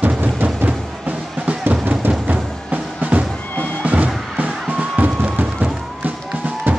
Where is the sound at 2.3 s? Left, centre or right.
Right.